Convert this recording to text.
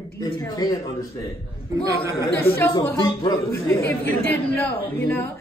If you can't understand. Well, the show will help you if you didn't know, you know?